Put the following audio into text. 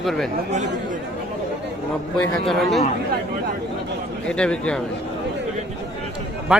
করবেন? 90,000 হলে এটা বিক্রি হবে।